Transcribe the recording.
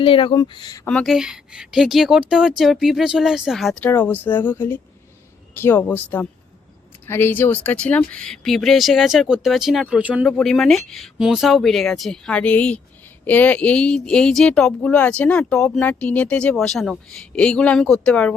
এরকম আমাকে ঠেকিয়ে করতে হচ্ছে। এবার পিঁপড়ে চলে আসছে, হাতটার অবস্থা দেখো খালি কি অবস্থা। আর এই যে ওস্কাচ্ছিলাম, পিঁপড়ে এসে গেছে, আর করতে পারছি না। আর প্রচণ্ড পরিমাণে মশাও বেড়ে গেছে। আর এই এই এই যে টবগুলো আছে না, টব না টিনেতে যে বসানো, এইগুলো আমি করতে পারবো।